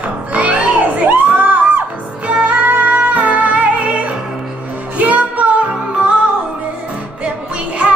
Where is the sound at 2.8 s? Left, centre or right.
Right.